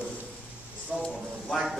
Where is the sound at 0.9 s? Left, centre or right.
Centre.